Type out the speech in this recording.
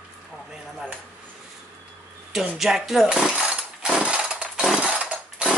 Oh man, I might have done jacked it up.